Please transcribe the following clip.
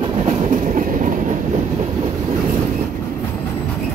(no speech)